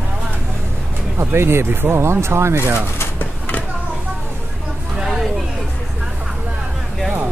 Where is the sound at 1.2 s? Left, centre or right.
Right.